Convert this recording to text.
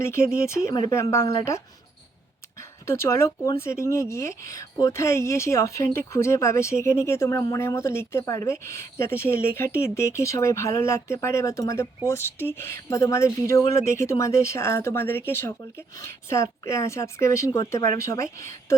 লিখে দিয়েছি, মানে বাংলাটা। তো চলো কোন সেটিংয়ে গিয়ে কোথায় গিয়ে সেই অপশানটি খুঁজে পাবে, সেখানে গিয়ে তোমরা মনের মতো লিখতে পারবে, যাতে সেই লেখাটি দেখে সবাই ভালো লাগতে পারে বা তোমাদের পোস্টটি বা তোমাদের ভিডিওগুলো দেখে তোমাদেরকে সকলকে সাবস্ক্রিপশন করতে পারবে সবাই। তো।